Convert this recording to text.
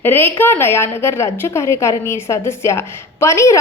ರೇಖಾ ನಯಾನಗರ್, ರಾಜ್ಯ ಕಾರ್ಯಕಾರಿಣಿ ಸದಸ್ಯ.